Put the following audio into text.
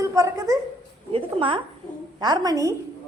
பறக்குது எதுக்குமா? யாரும்மா நீ?